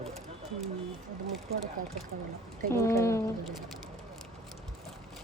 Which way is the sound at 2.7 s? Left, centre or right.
Centre.